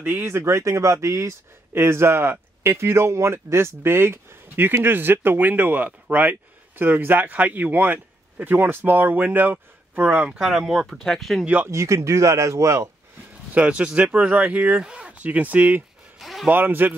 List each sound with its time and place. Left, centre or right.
0.0 s speech: right
10.9 s speech: centre
11.6 s speech: right
13.6 s speech: centre
16.2 s a sound: centre
16.4 s speech: right